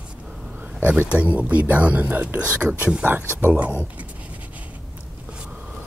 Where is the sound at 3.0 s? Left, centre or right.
Right.